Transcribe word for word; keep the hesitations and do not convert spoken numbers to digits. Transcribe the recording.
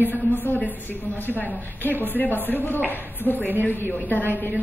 原作もそうですし、このお芝居も稽古すればするほどすごくエネルギーをいただいている。